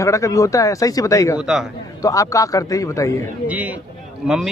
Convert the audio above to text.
झगड़ा कभी होता है? सही से बताइएगा। होता है। तो आप क्या करते हैं बताइए। जी, मम्मी।